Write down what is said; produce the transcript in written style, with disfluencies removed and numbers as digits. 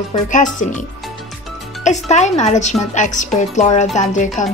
Procrastinate. As time management expert Laura Vanderkam